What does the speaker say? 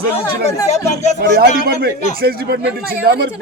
మరి ఆ department, excise department ఇచ్చిందా మరి?